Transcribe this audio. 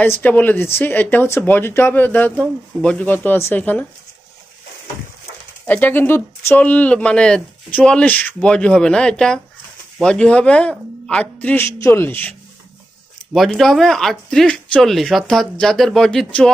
সাইজটা বলে দিচ্ছি। এটা হচ্ছে বডিটা হবে, দেখো তো বডি কত আছে এখানে। এটা কিন্তু 44 বডি হবে না, এটা বডি হবে 38-40, বডিটা হবে 38-40, অর্থাৎ যাদের বডি